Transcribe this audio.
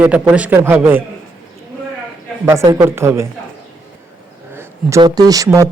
এটা পরিষ্কারভাবে বাছাই করতে হবে। জ্যোতিষমত।